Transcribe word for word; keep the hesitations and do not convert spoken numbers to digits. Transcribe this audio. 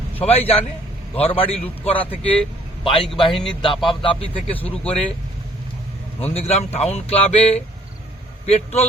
সবাই জানে, ঘরবাড়ি লুট করা থেকে, বাইক বাহিনীর দাপা দাপি থেকে শুরু করে নন্দীগ্রাম টাউন ক্লাবে পেট্রোল।